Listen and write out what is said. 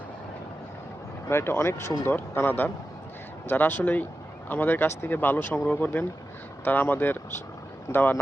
বাড়িটা অনেক সুন্দর দানাদার। যারা আসলেই আমাদের কাছ থেকে বালু সংগ্রহ করবেন তারা আমাদের দেওয়া।